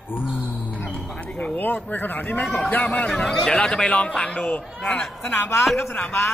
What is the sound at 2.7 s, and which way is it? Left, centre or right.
Speech, left.